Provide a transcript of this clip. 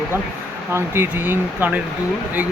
দোকান, আংটি, রিং, কানের দুল।